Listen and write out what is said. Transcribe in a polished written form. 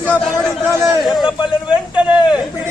ప్రకటించాలి. చెర్లపల్లిని వెంటనే.